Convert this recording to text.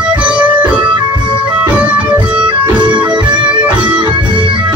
(no speech)